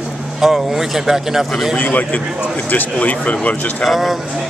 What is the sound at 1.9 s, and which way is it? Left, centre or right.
Speech, left.